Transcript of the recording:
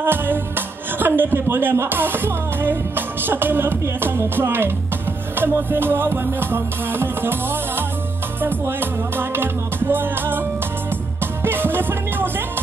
And the people them a ask why. Shut in the face and a try. Them must know where me come from, me say hold on. Them boys don't know about them a poor. People, listen to the music.